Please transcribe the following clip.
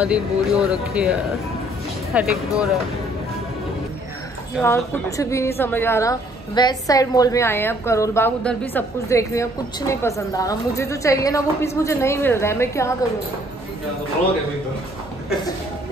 बुरी हो रखी है, हेडेक हो रहा है यार, कुछ भी नहीं समझ आ रहा। West side mall में आए हैं अब करोल बाग, उधर भी सब कुछ देख लिया, कुछ नहीं पसंद आ रहा। मुझे जो चाहिए ना वो पीस मुझे नहीं मिल रहा है, मैं क्या करूँ?